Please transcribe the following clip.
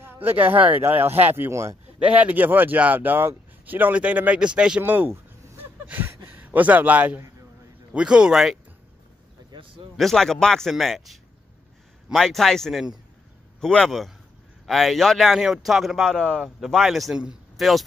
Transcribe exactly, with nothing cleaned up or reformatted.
Look at her, the happy one. They had to give her a job, dog. She the only thing to make this station move. What's up, Elijah? We cool, right? I guess so. This like a boxing match. Mike Tyson and whoever. All right, y'all down here talking about uh, the violence in Fells.